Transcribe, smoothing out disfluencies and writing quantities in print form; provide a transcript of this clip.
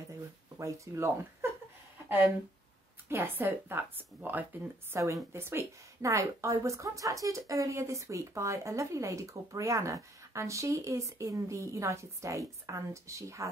They were way too long. Yeah, so that's what I've been sewing this week. Now, I was contacted earlier this week by a lovely lady called Breeanna, and she is in the United States, and she